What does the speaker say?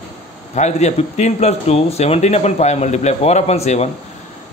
5 3 15 plus 2, 17 upon 5 multiply 4 upon 7.